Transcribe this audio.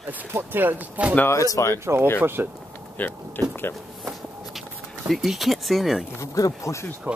Taylor, just pull it. No, it's fine. Neutral, we'll push it. Here, take the camera. You can't see anything. I'm gonna push his car.